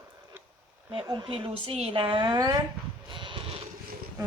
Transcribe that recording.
แม่อุ้มพี่ลูซี่นะ